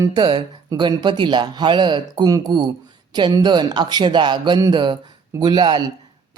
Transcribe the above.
नंतर गणपतीला हळद, कुंकू, चंदन, अक्षदा, गंध, गुलाल.